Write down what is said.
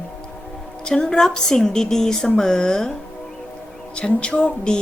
ฉันรับสิ่งดีๆเสมอ ฉันโชคดี